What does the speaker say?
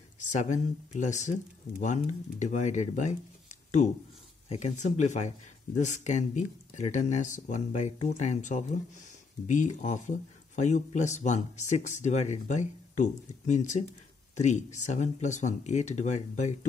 7 plus 1 divided by 2. I can simplify. This can be written as 1 by 2 times of b of 5 plus 1, 6 divided by 2. It means 3. 7 plus 1, 8 divided by 2.